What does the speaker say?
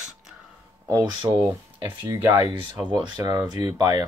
Also, if you guys have watched a review by a